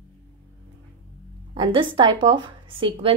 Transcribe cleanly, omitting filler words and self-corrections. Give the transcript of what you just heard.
And this type of sequence